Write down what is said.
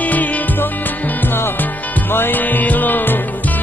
Mai lo.